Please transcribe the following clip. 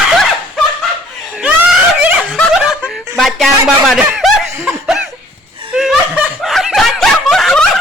บะจ่างบ่บาดนี้